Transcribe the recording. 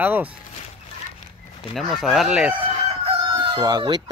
Tenemos a darles su agüita.